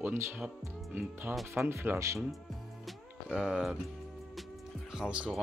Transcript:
Und ich habe ein paar Pfandflaschen rausgeräumt.